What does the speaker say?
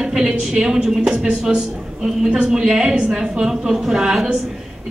Pelletier, onde muitas pessoas, muitas mulheres, né, foram torturadas.